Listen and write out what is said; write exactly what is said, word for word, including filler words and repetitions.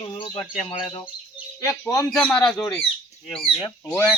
શું પરચે મળે તો? એક કોમ છે મારા જોડે. એવું છે એમ? હોય.